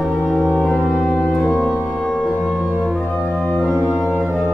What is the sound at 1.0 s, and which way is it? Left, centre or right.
Music, centre.